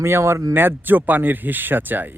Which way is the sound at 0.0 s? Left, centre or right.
Right.